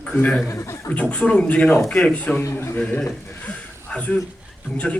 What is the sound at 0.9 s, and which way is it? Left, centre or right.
A man's voice, left.